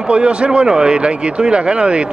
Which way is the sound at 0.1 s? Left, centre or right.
Right.